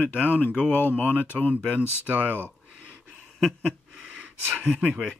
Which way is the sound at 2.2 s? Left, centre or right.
Left.